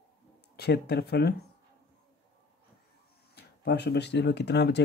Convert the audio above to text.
क्षेत्रफल पार्श्व क्षेत्रफल कितना बचेगा?